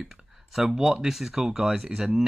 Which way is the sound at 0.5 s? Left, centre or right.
Centre.